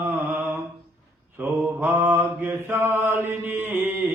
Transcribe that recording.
सौभाग्यशालिनी.